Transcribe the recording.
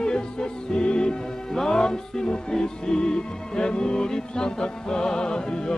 Εσύ, λάμψη μου χρυσή, και μου λείψαν τα χάδια.